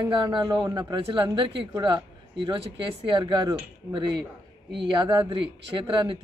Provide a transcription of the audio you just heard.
తెలంగాణలో ఉన్న ప్రజలందరికీ కూడా ఈరోజు కేసీఆర్ గారు మరి ఈ యాదాద్రి క్షేత్రాన్ని.